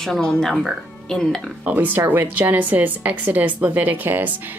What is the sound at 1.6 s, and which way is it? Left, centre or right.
A woman's voice, right.